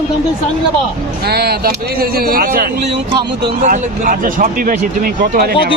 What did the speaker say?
হ্যাঁ, দাম বেশি। আচ্ছা। আচ্ছা, সবটি বেশি, তুমি কত হলে?